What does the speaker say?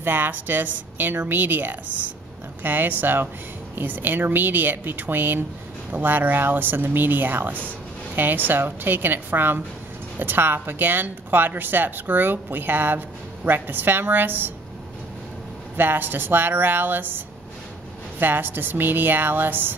Vastus intermedius. Okay, so he's intermediate between the lateralis and the medialis. Okay, so taking it from the top again, the quadriceps group, we have rectus femoris, vastus lateralis, vastus medialis,